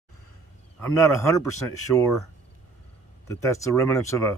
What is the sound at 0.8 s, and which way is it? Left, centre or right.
Speech, left.